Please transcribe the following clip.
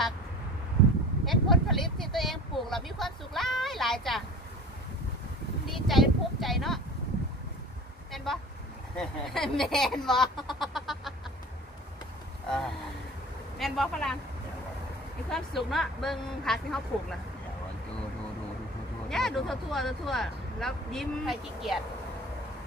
เห็นผลผลิตที่ตัวเองปลูกแล้วมีความสุขหลายหลายจ้ะ ดีใจภูมิใจเนาะ แม่นบ่ แม่นบ่ แม่นบ่ฝรั่ง มีความสุขเนาะเบิ่งผักที่เขาปลูกล่ะ ดูดูดูดูทั่ว เนี่ยดูทั่วๆทั่วๆแล้วยิ้มใครขี้เกียจ